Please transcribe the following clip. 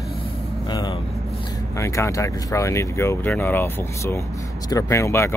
I think contactors probably need to go, but they're not awful. So let's get our panel back